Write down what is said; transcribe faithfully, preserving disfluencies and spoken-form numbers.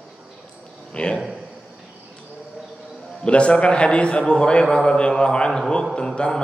Ya. Berdasarkan hadis Abu Hurairah radhiyallahu anhu tentang